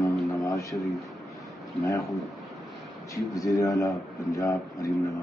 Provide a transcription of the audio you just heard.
मोहम्मद नवाज शरीफ, मैं खुद, चीफ वज़ीर आला पंजाब मरियम नवाज।